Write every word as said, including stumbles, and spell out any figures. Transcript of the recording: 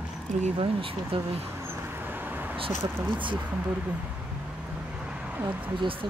Drugiej wojny światowej, szefa policji w Hamburgu od dwudziestego.